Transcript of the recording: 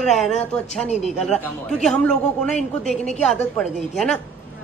रहा है ना तो अच्छा नहीं निकल रहा, क्योंकि हम लोगों को ना इनको देखने की आदत पड़ गई थी, है ना।